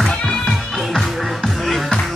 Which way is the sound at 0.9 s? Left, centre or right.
Centre.